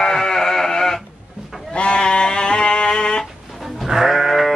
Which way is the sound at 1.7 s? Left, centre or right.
Left.